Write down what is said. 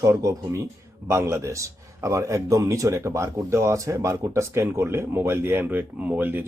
স্বর্গভূমি বাংলাদেশ। আবার একদম নিচে একটা বারকোড দেওয়া আছে, বারকোডটা স্ক্যান করলে মোবাইল দিয়ে, অ্যান্ড্রয়েড মোবাইল দিয়ে।